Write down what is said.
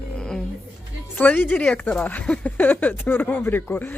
Слови директора эту рубрику.